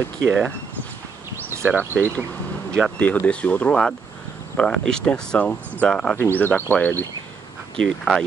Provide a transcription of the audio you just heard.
Que será feito de aterro desse outro lado para extensão da Avenida da Coheb, que aí